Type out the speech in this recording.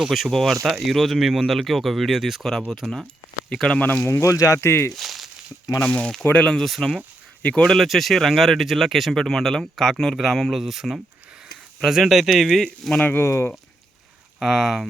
ఒక శుభవార్త. ఈరోజు మీ ముందలకి ఒక వీడియో తీసుకురాబోతున్నా. ఇక్కడ మనం ఒంగోలు జాతి మనము కోడెలను చూస్తున్నాము. ఈ కోడెలు వచ్చేసి రంగారెడ్డి జిల్లా కేశంపేట మండలం కాక్నూర్ గ్రామంలో చూస్తున్నాం. ప్రజెంట్ అయితే ఇవి మనకు.